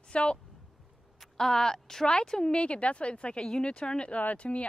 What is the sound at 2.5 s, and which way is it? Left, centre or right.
Speech, left.